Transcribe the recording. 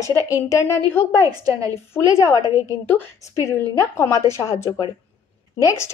সেটা ইন্টারনালি হোক বা এক্সটার্নালি, ফুলে যাওয়াটাকে কিন্তু স্পিরুলিনা কমাতে সাহায্য করে। নেক্সট।